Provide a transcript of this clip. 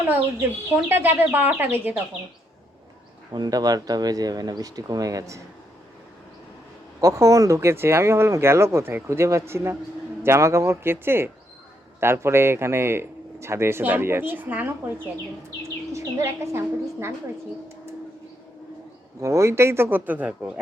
ফোনটা যাবে 12টা বেজে তখন। ফোনটা 12টা বেজে যাবে না, বৃষ্টি কমে গেছে। কখন ঢুকেছে আমি ভাবলাম গেল কোথায়, খুঁজে পাচ্ছি না। জামা কাপড় কেচে তারপরে এখানে ছাদে এসে দাঁড়িয়ে আছে। স্নানও করেছি একদিন, কি সুন্দর একটা শ্যাম্পু দিয়ে স্নান করেছি। ওইটাই তো করতে থাকো।